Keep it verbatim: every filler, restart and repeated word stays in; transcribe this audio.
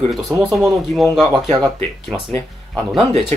くると、そもそもの疑問が湧き上がってきますね。あの、なんでチェ